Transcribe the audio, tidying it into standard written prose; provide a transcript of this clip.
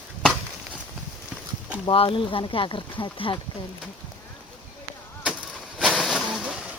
బాలులు కనుక ఎగురుతున్నాయి తాటికాయలు. అది.